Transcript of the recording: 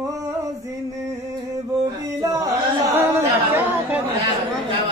मुअज़्ज़िन वो बिलाल।